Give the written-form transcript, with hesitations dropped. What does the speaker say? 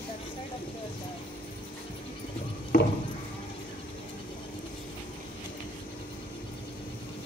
That side of the.